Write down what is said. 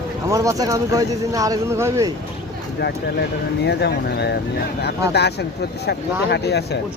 আমার বাচ্চাকে আমি খাওয়াইতেছি না আরেকজন খাওয়াইবে? যাক, তাহলে এটা নিয়ে যাবো না ভাই। আপনি তো আসেন প্রতি সপ্তাহে হাটে আসেন।